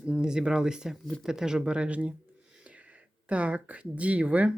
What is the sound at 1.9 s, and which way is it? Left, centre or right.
Speech, right.